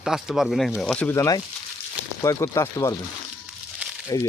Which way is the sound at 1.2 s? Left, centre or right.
Left.